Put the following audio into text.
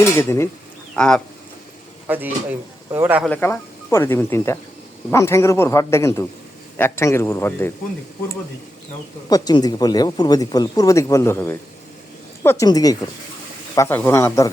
গেঁথে নিন। আর ওই ওটা হলে কালা পরে দিবেন তিনটা। বাম ঠ্যাঙ্গের উপর ভর দেয়, কিন্তু এক ঠ্যাঙ্গের উপর ভর দেয়। কোন দিক? পূর্ব দিক না উত্তর? পশ্চিম দিকে পড়লে হবে, পূর্ব দিক পড়লে, পূর্ব দিকে পড়লে হবে, পশ্চিম দিকেই করো, পাছা ঘোরানোর দরকার।